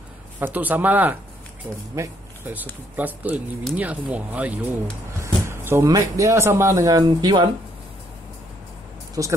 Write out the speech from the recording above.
Patut sama lah. So Max saya satu plaster ni minyak semua. Ayo. So Max dia sama dengan P1. So sekali.